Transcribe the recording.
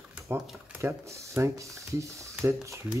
3, 4, 5, 6, 7, 8.